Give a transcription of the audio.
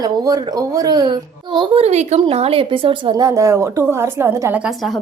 ஒவ்வொரு வீக்கும் 4 எபிசோட்ஸ் வந்து அந்த 2 ஹவர்ஸில் வந்து டெலிகாஸ்ட் ஆக.